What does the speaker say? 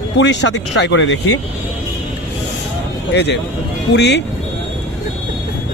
পুরির সাথে একটু ট্রাই করে দেখি। এই যে পুরি।